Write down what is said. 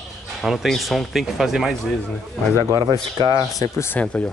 Manutenção que tem que fazer mais vezes, né? Mas agora vai ficar 100% aí, ó.